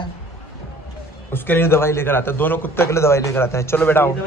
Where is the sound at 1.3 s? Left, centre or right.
Centre.